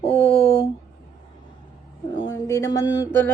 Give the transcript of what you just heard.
Oo. Oh, hindi naman talaga.